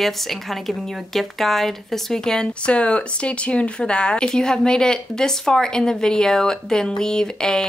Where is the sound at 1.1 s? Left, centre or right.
Centre.